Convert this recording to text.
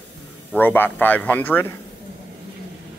Robot 500.